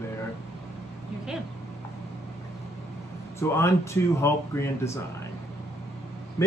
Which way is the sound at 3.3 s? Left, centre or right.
Centre.